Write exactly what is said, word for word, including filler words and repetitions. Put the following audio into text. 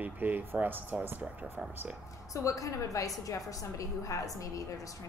V P. For us, it's always the director of pharmacy. So what kind of advice would you have for somebody who has, maybe they're just trying